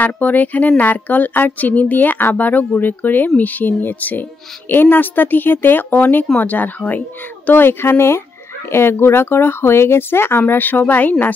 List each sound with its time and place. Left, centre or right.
0.0 s speech: left
7.4 s speech: left
10.4 s speech: left